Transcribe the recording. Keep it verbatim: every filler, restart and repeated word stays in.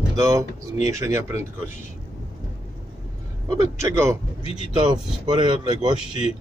do zmniejszenia prędkości. Wobec czego widzi to w sporej odległości.